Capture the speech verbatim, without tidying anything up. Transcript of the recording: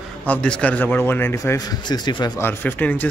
Of this car is about one ninety-five sixty-five R fifteen inches.